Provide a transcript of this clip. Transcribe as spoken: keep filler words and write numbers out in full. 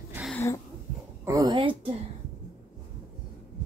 What?